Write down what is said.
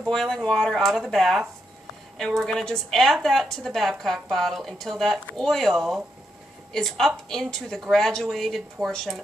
Boiling water out of the bath, and we're going to just add that to the Babcock bottle until that oil is up into the graduated portion.